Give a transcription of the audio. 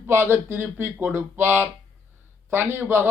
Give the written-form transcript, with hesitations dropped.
திருப்பி கொடுப்பார். சனி.